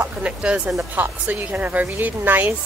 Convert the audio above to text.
Connectors and the park, so you can have a really nice